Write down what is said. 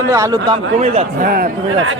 আলুর দাম কমে যাচ্ছে। হ্যাঁ, কমে যাচ্ছে।